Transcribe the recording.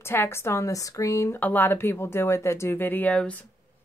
text on the screen. A lot of people do it that do videos.